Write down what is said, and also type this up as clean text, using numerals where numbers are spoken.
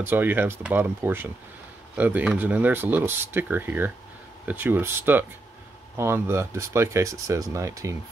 So all you have is the bottom portion of the engine, and there's a little sticker here that you would have stuck on the display case. It says 19.